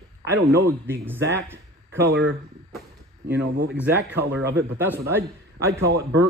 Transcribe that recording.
I don't know the exact color, you know, the exact color of it, but that's what I'd call it, burnt.